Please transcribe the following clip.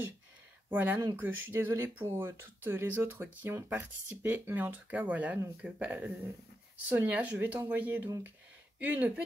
Voilà, donc je suis désolée pour toutes les autres qui ont participé, mais en tout cas voilà, donc Sonia, je vais t'envoyer donc une petite.